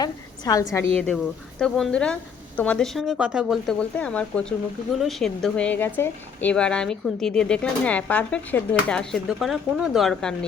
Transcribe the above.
ছাল ছাড়িয়ে দেব। তো বন্ধুরা, তোমাদের সঙ্গে কথা বলতে বলতে আমার কচুরমুখিগুলো সেদ্ধ হয়ে গেছে। এবার আমি খুন্তি দিয়ে দেখলাম, হ্যাঁ পারফেক্ট সেদ্ধ হয়েছে, আর সেদ্ধ করার কোনো দরকার নেই।